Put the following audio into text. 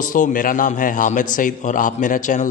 दोस्तों, मेरा नाम है हामिद सईद और आप मेरा चैनल।